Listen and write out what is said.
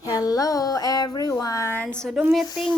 Hello everyone! So dumating